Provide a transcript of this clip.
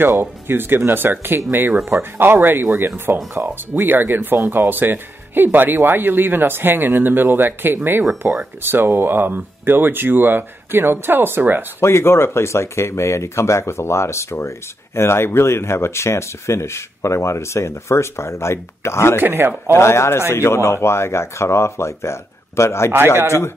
Show, he was giving us our Cape May report. Already we're getting phone calls. We are getting phone calls saying, hey, buddy, why are you leaving us hanging in the middle of that Cape May report? So, Bill, would you, tell us the rest? Well, you go to a place like Cape May and you come back with a lot of stories. And I really didn't have a chance to finish what I wanted to say in the first part. And you can have all the I honestly don't know why I got cut off like that. But I do.